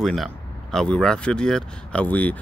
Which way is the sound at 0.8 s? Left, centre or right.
Centre.